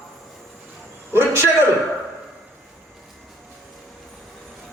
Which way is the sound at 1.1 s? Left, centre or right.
Right.